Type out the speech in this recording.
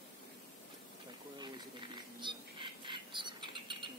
Такое озеро без меня.